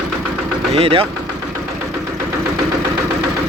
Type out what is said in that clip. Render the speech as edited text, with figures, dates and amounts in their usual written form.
นี่เดี๋ยว